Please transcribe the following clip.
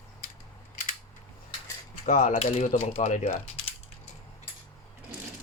ก็เราจะรีวิวตัวมังกรเลยเดี๋ยวา